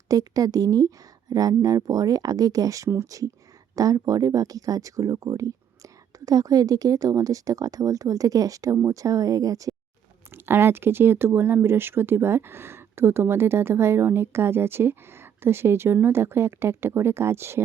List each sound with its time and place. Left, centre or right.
0.1 s speech: right
10.3 s speech: right